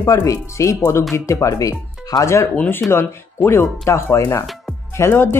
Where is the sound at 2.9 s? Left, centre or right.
Left.